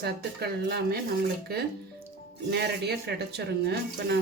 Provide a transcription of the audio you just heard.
சத்துக்கள் எல்லாமே நம்மளுக்கு நேரடியாக கிடச்சிருங்க. இப்போ நான்